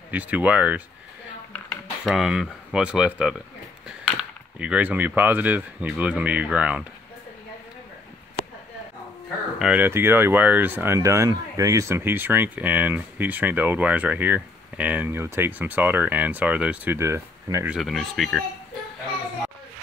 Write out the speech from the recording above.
These two wires from what's left of it. Your gray's going to be positive, and your blue's going to be your ground. Alright, after you get all your wires undone, you're going to get some heat shrink and heat shrink the old wires right here, and you'll take some solder and solder those to the connectors of the new speaker.